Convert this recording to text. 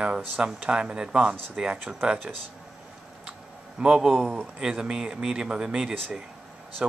Some time in advance of the actual purchase. Mobile is a medium of immediacy. So